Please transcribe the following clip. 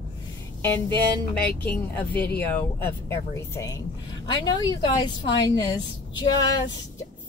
And then making a video of everything. I know you guys find this just